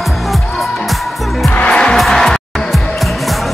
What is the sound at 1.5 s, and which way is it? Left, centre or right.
Music, left.